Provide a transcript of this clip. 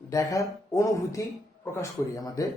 দেখার অনুভূতি প্রকাশ করি আমাদের।